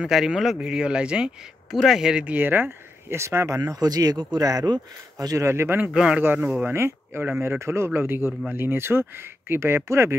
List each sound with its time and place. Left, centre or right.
0.0 s speech: centre; by 3.8 s right
3.8 s speech: right
4.5 s speech: right
5.5 s speech: right
5.9 s speech: centre
6.6 s speech: right